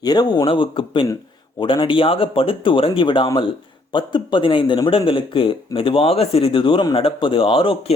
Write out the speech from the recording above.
இரவு உணவுக்குப் பின் உடனடியாக படுத்து உறங்கிவிடாமல் 10-15 நிமிடங்களுக்கு மெதுவாக சிறிது தூரம் நடப்பது ஆரோக்கிய.